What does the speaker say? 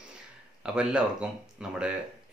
അപ്പോൾ എല്ലാവർക്കും നമ്മുടെ